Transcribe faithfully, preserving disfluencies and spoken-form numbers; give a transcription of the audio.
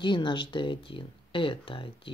Единожды один – это один.